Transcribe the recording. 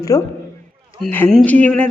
ನನ್ನ ಜೀವನದ.